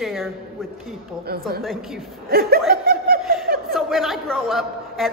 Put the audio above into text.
Share with people. So thank you for the question. So when I grow up at